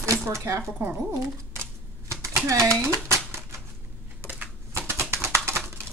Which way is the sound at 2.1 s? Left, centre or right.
Right.